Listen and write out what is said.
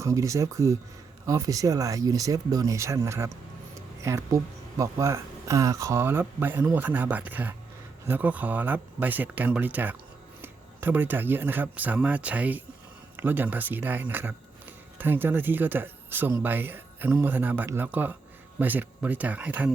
ของ UNICEF คือ Official Line UNICEF Donation นะครับ add ปุ๊บบอกว่าขอรับใบอนุโมทนาบัตรค่ะ แล้วก็ขอรับใบเสร็จการบริจาค ถ้าบริจาคเยอะนะครับ สามารถใช้ ลดหย่อนภาษีได้นะครับ ทางเจ้าหน้าที่ก็จะส่งใบอนุโมทนาบัตร แล้วก็ใบเสร็จบริจาคให้ท่าน